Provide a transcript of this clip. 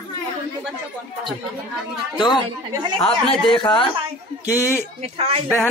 तो आपने देखा कि बहन।